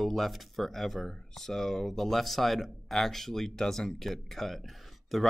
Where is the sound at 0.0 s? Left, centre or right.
Centre.